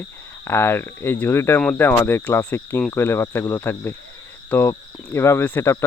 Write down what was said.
আর এই ঝুড়িটার মধ্যে আমাদের ক্লাসিক কিং কোয়েলের বাচ্চাগুলো থাকবে। তো এভাবে সেট আপটা।